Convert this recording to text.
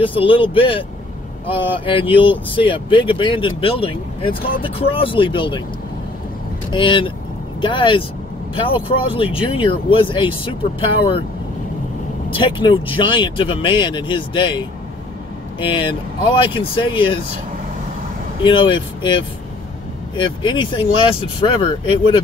Just a little bit, and you'll see a big abandoned building, and it's called the Crosley Building. And guys, Powel Crosley Jr. was a superpower techno giant of a man in his day. And all I can say is, you know, if anything lasted forever, it would have